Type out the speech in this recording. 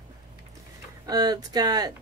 It's got